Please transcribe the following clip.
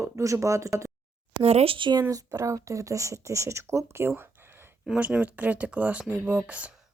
Дуже багато. Нарешті я назбирав тих 10 тисяч кубків. І можна відкрити класний бокс.